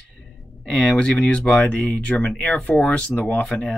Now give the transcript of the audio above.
And was even used by the German Air Force and the Waffen